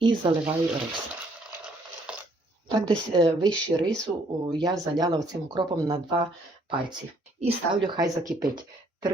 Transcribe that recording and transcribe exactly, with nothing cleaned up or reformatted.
І заливаю рис. Так десь вище рису я заляла цим укропом на два пальці. І ставлю, хай закипить.